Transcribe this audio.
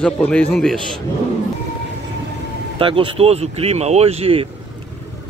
O japonês não deixa. Tá gostoso o clima hoje.